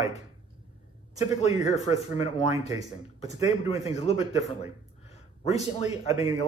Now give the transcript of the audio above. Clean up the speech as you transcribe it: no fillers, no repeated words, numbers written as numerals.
Mike. Typically, you're here for a 3-minute wine tasting, but today we're doing things a little bit differently. Recently, I've been getting a